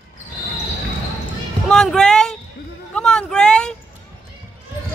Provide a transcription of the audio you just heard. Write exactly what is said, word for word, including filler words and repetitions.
Come on, Gray! Come on, Gray!